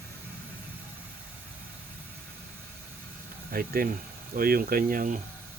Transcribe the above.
Item o yung kanyang.